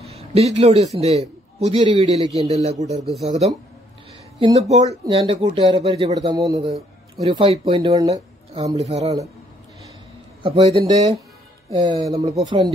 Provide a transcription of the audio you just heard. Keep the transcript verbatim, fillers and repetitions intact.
Digital ഓഡിയോസിന്റെ പുതിയൊരു വീഡിയോയിലേക്ക് എന്റെ എല്ലാ കൂട്ടുകാർക്കും സ്വാഗതം. ഇന്നിപ്പോൾ ഞാൻ എന്റെ കൂട്ടുകാരെ പരിചയപ്പെടുത്താൻ പോകുന്നത് ഒരു five point one ആംപ്ലിഫയറാണ്. അപ്പോൾ ഇതിന്റെ നമ്മളിപ്പോൾ ഫ്രണ്ട്